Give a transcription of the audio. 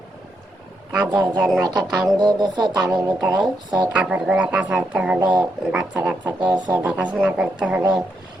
কাজের জন্য একটা টাইম দিয়ে দিয়েছে, টাইমের ভিতরে সেই কাপড়গুলো কাচাতে হবে, বাচ্চা কাচ্চাকে সে দেখাশোনা করতে হবে।